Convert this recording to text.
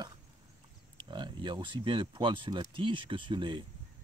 Hein, il y a aussi bien les poils sur la tige que sur les